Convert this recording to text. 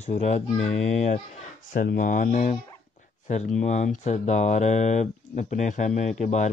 सूरत में सलमान सरदार अपने खेमे के बाहर।